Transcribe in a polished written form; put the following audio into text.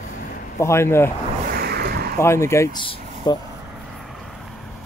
Behind the gates, but.